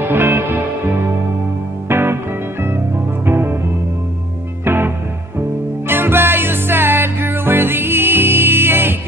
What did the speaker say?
And by your side, girl, where the